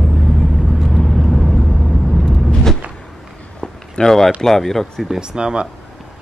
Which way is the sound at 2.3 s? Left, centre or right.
Centre.